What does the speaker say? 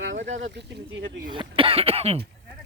2-3 ইঞ্চি সেদিকে গেছে।